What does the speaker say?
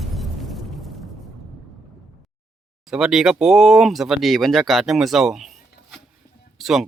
สวัสดีครับผมสวัสดีบรรยากาศยามมื้อเช้า ช่วง